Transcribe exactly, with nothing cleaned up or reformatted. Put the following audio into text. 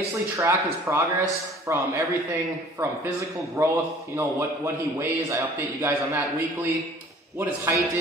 Basically track his progress from everything from physical growth, you know, what, what he weighs. I update you guys on that weekly, what his height